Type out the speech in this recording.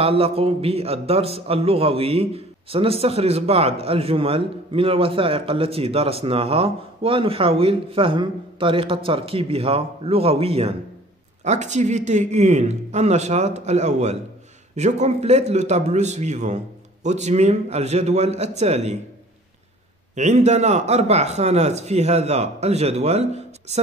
يتعلق بالدرس اللغوي. سنستخرج بعض الجمل من الوثائق التي درسناها ونحاول فهم طريقة تركيبها لغويا. Activité 1. النشاط الأول. Je complète le tableau suivant. أتمم الجدول التالي. عندنا أربع خانات في هذا الجدول.